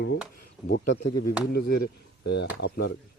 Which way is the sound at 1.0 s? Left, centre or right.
Left.